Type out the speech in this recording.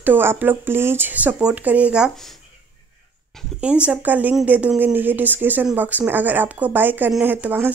तो आप लोग प्लीज़ सपोर्ट करिएगा। इन सब का लिंक दे दूँगी नीचे डिस्क्रिप्शन बॉक्स में, अगर आपको बाय करना है तो वहाँ।